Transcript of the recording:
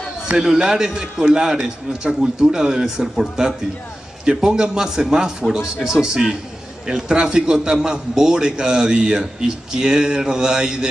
Celulares escolares, nuestra cultura debe ser portátil. Que pongan más semáforos, eso sí. El tráfico está más bore cada día, izquierda y